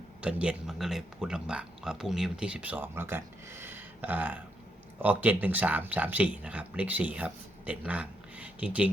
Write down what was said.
ตอนเย็นมันก็เลยพูดลำบากว่าพรุ่งนี้วันที่ 12 แล้วกัน ออก 713 34 นะครับ เลข 4 ครับ เด่นล่าง จริง